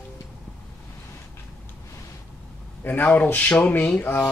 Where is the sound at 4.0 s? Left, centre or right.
Left.